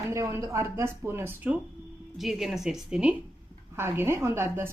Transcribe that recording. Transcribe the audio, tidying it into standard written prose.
ಅಂದರೆ ಒಂದು ಅರ್ಧ ಸ್ಪೂನಷ್ಟು ಜೀರಿಗೆನ ಸೇರಿಸ್ತೀನಿ. ಹಾಗೆಯೇ ಒಂದು ಅರ್ಧ.